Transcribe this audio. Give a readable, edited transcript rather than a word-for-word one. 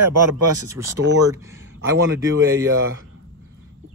I bought a bus, it's restored. I want to do a